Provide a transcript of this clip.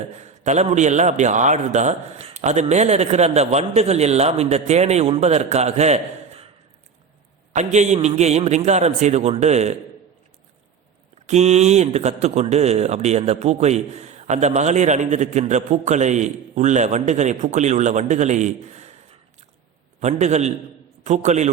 தலைமுடியெல்லாம் அப்படி ஆடுதான். அது மேலே இருக்கிற அந்த வண்டுகள் எல்லாம் இந்த தேனை உண்பதற்காக அங்கேயும் இங்கேயும் ரிங்காரம் செய்து கொண்டு கீ என்று கத்துக்கொண்டு அப்படி அந்த பூக்கை, அந்த மகளிர் அணிந்திருக்கின்ற பூக்களை உள்ள வண்டுகளை, பூக்களில் உள்ள வண்டுகளை, வண்டுகள் பூக்களில்.